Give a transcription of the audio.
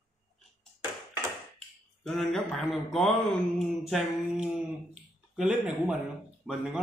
Cho nên các bạn mà có xem cái clip này của mình có.